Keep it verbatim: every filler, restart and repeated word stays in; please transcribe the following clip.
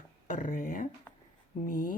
Ре, мі.